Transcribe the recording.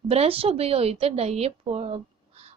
Brush உபயோகித்து டையை.